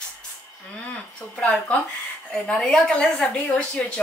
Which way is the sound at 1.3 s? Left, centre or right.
Centre.